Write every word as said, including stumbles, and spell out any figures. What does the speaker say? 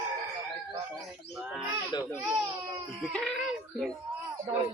One, two.